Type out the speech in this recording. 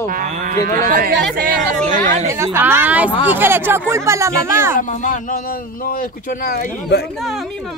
Que no le Ah, y que le echó culpa a la mamá. La mamá no escuchó nada ahí. No, mi mamá.